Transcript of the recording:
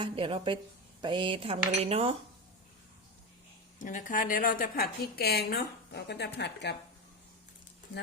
เดี๋ยวเราไปทำกันเลยเนาะ นะคะ เดี๋ยวเราจะผัดพริกแกงเนาะเราก็จะผัดกับ